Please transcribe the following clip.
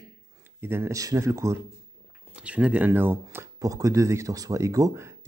إذا شفنا في ال cours، شفنا بانه pour que deux vecteurs soient égaux.